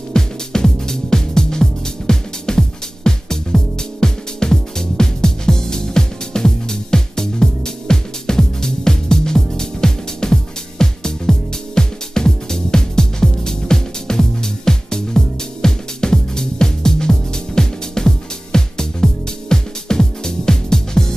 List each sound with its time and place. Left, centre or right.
0.1 s music: centre